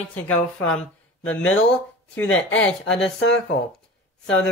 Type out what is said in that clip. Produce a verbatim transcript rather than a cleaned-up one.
To go from the middle to the edge of the circle. So the